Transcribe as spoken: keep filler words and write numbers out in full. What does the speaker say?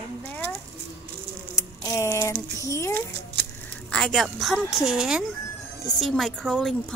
There. And here I got pumpkin. You see my crawling pumpkin.